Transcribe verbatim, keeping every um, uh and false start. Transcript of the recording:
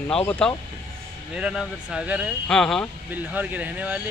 नाम बताओ। मेरा नाम सर सागर है। हाँ हाँ। बिल्हौर के रहने वाले।